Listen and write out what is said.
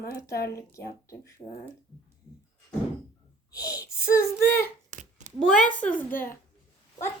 Anahtarlık yaptım şu an. Sızdı. Boya sızdı. What?